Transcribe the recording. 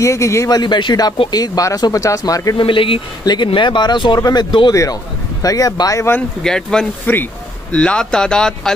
ये कि यही वाली बेडशीट आपको एक 1250 मार्केट में मिलेगी, लेकिन मैं 1200 रुपये में दो दे रहा हूँ, सही है। Buy one get one free, ला तादाद।